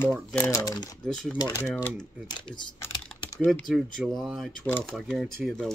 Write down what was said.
Marked down. This was marked down. It's good through July 12th. I guarantee you they'll